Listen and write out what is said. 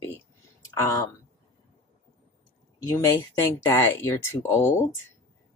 You may think that you're too old.